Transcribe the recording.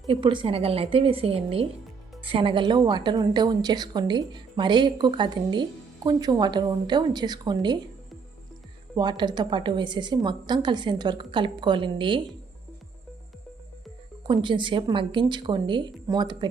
ఇప్పుడు శనగలను అయితే వేసేయండి. శనగల్లో వాటర్ ఉంటే ఉంచేసుకోండి, మరీ ఎక్కువ కాదండి, కొంచెం వాటర్ ఉంటే ఉంచేసుకోండి. వాటర్తో పాటు వేసేసి మొత్తం కలిసేంత వరకు కలుపుకోవాలండి. కొంచెం సేపు మగ్గించుకోండి. మూత.